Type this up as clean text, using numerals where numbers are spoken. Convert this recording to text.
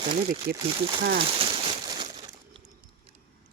ก็เลยไปเก็บเห็ดยูคา